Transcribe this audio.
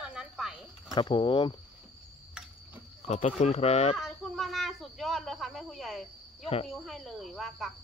อันนั้นไป ครับผม ขอบพระคุณครับ คุณมานาสุดยอดเลยค่ะแม่ผู้ใหญ่ ยกนิ้วให้เลยว่ากัก